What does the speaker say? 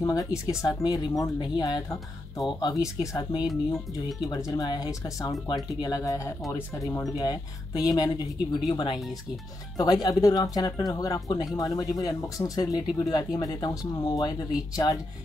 मगर इसके साथ में रिमोट नहीं आया था। तो अभी इसके साथ में ये न्यू जो है कि वर्जन में आया है, इसका साउंड क्वालिटी भी अलग आया है और इसका रिमोट भी आया है। तो ये मैंने जो है कि वीडियो बनाई है इसकी। तो गाइस अभी तक आप चैनल पर अगर आपको नहीं मालूम है, जो मेरी अनबॉक्सिंग से रिलेटेड वीडियो आती है मैं देता हूँ, उसमें मोबाइल रिचार्ज।